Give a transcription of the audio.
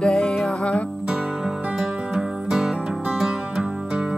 Day, uh-huh.